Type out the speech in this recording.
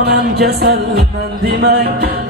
Onam kasalman demang.